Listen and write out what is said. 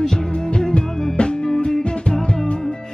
쉬는 연락도 모르겠다고.